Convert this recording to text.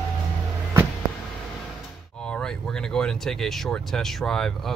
All right, we're gonna go ahead and take a short test drive of